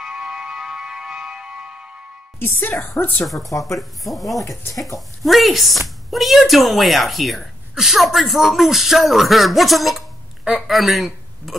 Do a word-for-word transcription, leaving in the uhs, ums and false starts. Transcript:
You said it hurt, Surfer Clock, but it felt more like a tickle. Reese! What are you doing way out here? Shopping for a new shower head. What's it look... Uh, I mean,